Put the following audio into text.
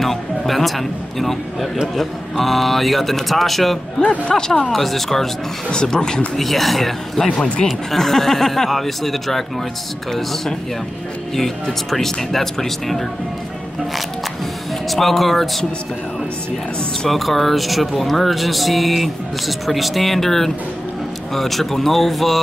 Ben 10, you know. Yep. You got the Natasha. Natasha! Because this card's... It's a broken. Yeah. Life points gain. And then obviously the Draknoids, because, yeah, that's pretty standard. Spell cards. To the spells, yes. Spell cards, triple emergency. This is pretty standard. Triple Nova.